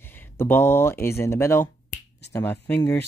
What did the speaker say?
The ball is in the middle. It's not my fingers.